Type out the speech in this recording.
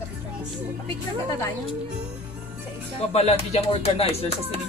Picture ka tayo. Isa-isa. Kabala di yang organizer sa sining.